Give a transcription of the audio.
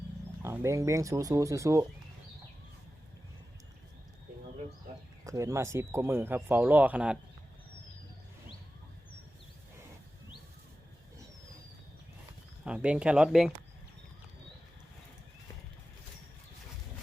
เอาเบงเบงสู้สู้สู้สู้ เกิดมา10 กว่ามือครับเฝ้ารอขนาด เบงแครอทเบง